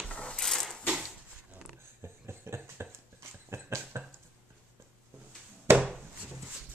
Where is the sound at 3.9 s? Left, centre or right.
Right.